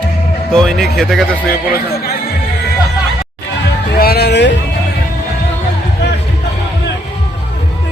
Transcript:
তো ইনি খেতে খেতে শুয়ে পড়েছেন।